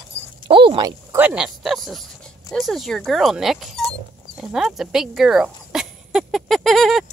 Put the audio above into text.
Oh my goodness, this is your girl, Nick. And that's a big girl.